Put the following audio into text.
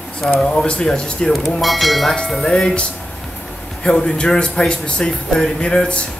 So obviously I just did a warm up to relax the legs, held endurance pace with C for 30 minutes.